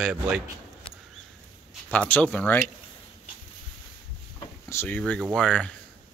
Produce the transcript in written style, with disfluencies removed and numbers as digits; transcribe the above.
Ahead, Blake. Pops open, right? So you rig a wire.